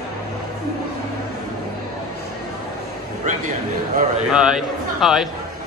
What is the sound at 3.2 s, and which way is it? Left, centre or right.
Speech, centre.